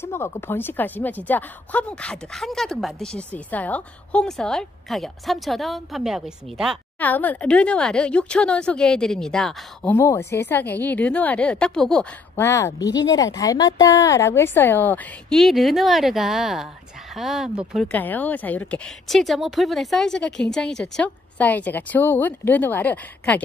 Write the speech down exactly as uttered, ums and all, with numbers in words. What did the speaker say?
심어갖고 번식하시면 진짜 화분 가득 한가득 만드실 수 있어요. 홍설 가격 삼천 원 판매하고 있습니다. 다음은 르누아르 육천 원 소개해드립니다. 어머 세상에, 이 르누아르 딱 보고 와, 미리네랑 닮았다 라고 했어요. 이 르누아르가 자, 한번 볼까요? 자, 이렇게 칠 점 오 풀분의 사이즈가 굉장히 좋죠? 사이즈가 좋은 르누아르 가격.